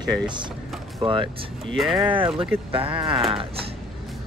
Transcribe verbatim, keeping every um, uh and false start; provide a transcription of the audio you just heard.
Case. But yeah, look at that.